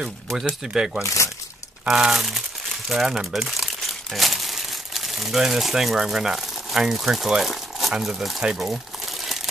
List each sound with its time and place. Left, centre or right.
0.5 s speech: centre
1.0 s speech: left
1.9 s speech: centre
3.4 s crumpling: centre
8.0 s speech: centre